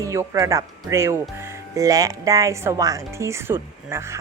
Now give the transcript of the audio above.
ยกระดับเร็ว และได้สว่างที่สุดนะคะ